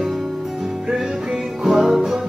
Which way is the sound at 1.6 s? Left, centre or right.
Centre.